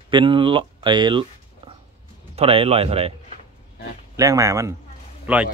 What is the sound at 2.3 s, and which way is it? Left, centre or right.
Speech, right.